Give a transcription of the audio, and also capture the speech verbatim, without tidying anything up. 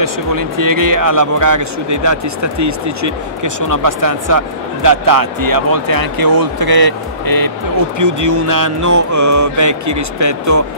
Spesso e volentieri a lavorare su dei dati statistici che sono abbastanza datati, a volte anche oltre eh, o più di un anno eh, vecchi rispetto.